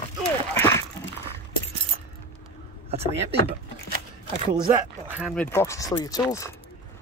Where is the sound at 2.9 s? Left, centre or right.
Right.